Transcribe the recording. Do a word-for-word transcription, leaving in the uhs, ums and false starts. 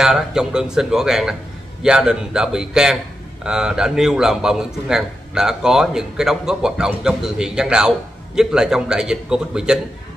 Đó, trong đơn xin rõ ràng nè, gia đình đã bị can à, đã nêu là bà Nguyễn Phương Hằng đã có những cái đóng góp hoạt động trong từ thiện nhân đạo, nhất là trong đại dịch Covid mười chín.